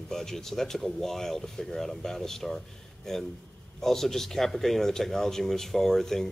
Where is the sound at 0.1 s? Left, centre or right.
Centre.